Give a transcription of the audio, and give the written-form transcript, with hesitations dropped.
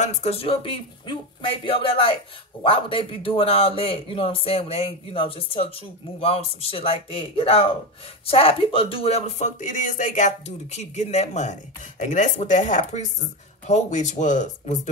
Because you may be over there like, well, why would they be doing all that? You know what I'm saying? When they ain't, you know, just tell the truth, move on, some shit like that. You know, child, people do whatever the fuck it is they got to do to keep getting that money. And that's what that high priestess hoe witch was doing.